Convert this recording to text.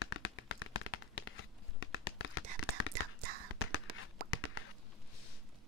Tap, tap, tap, tap.